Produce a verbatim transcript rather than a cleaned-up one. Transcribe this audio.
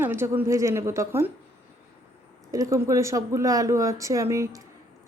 আমি যখন ভেজে নেব তখন এরকম করে সবগুলো আলু আছে আমি।